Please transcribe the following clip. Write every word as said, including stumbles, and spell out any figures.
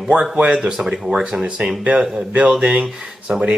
Work with, or somebody who works in the same bu- building, somebody.